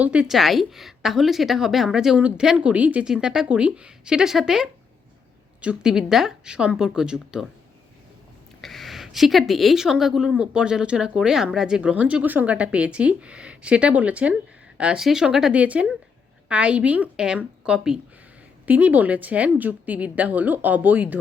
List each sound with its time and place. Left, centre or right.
0.0 s a woman's voice: centre
8.6 s a woman's voice: centre